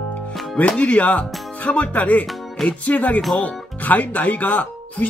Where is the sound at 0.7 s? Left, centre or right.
Left.